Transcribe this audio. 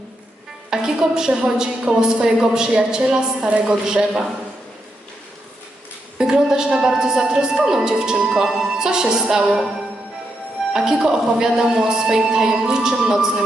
Akiko przechodzi koło swojego przyjaciela, starego drzewa. Wyglądasz na bardzo zatroskaną, dziewczynko. Co się stało? Akiko opowiada mu o swoim tajemniczym nocnym